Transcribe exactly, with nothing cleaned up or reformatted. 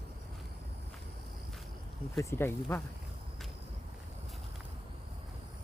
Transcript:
มันคือสิได้อยู่บ้า